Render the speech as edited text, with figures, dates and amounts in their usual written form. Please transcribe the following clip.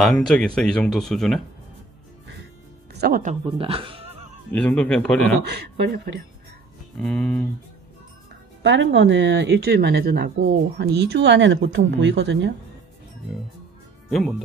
난 적 있어? 이 정도 수준에? 썩었다고 본다. 이 정도 그냥 버리나? 버려, 버려. 빠른 거는 일주일만 해도 나고 한 2주 안에는 보통 보이거든요. 이건 뭔데?